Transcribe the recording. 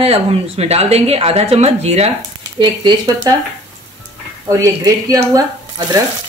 अब हम इसमें डाल देंगे आधा चम्मच जीरा, एक तेज पत्ता और ये ग्रेट किया हुआ अदरक।